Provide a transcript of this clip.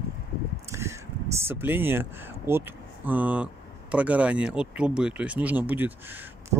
Сцепление от прогорания, от трубы. То есть нужно будет